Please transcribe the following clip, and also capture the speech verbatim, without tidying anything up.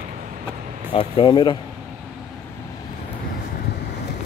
A câmera.